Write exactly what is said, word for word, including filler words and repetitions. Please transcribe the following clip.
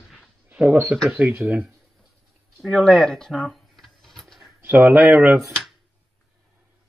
So what's the procedure then? You layer it now. So a layer of